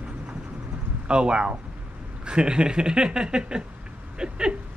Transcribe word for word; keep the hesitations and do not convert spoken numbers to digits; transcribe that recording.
Oh, wow.